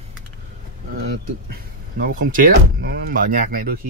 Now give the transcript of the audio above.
Tự nó không chế lắm, nó mở nhạc này đôi khi.